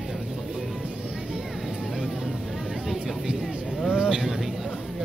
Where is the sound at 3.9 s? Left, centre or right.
Right.